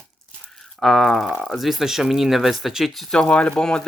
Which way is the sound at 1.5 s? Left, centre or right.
Centre.